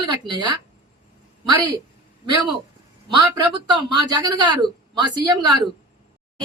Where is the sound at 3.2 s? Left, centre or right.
Centre.